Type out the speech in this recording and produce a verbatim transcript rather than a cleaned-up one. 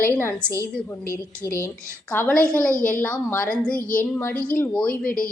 நான் செய்து கொண்டிருக்கிறேன். கவலைகளை எல்லாம் மறந்து என் மடியில் ஓய்வெடு.